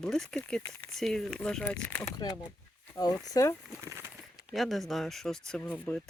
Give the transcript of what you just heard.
Блискітки ці лежать окремо. А оце я не знаю, що з цим робити.